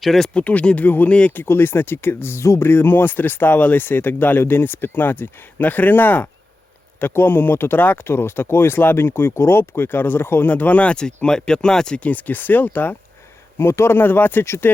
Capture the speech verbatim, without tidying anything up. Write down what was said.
Через потужні двигуни, які колись на ті зубрі монстри ставилися і так далі, одинадцять п'ятнадцять. Нахрена такому мототрактору з такою слабенькою коробкою, яка розрахована на дванадцять п'ятнадцять кінських сил, так? Мотор на двадцять чотири.